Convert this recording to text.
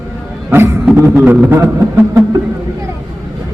അല്ലല്ല.